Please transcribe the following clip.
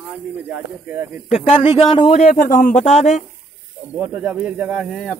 कि कर्री गांठ हो जाए फिर तो हम बता दें। वो तो जब एक जगह है।